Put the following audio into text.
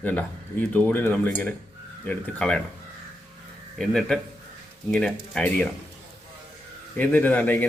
ഇതണ്ട, ഈ തോടിനെ നമ്മളിങ്ങനെ എടുത്ത് കളയണം. എന്നിട്ട് ഇങ്ങനെ അരിയണം. എന്നിട്ട് ദാണ്ട ഇങ്ങനെ.